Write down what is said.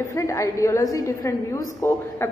Different ideology, different views को।